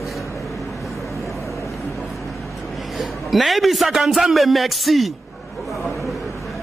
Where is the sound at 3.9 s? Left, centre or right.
Centre.